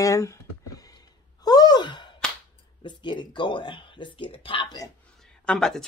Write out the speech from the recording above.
And whew, let's get it going. Let's get it popping. I'm about to